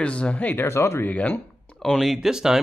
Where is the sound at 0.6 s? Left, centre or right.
Left.